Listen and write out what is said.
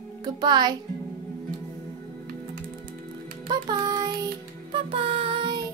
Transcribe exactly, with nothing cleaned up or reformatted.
Goodbye. Bye-bye. Bye-bye.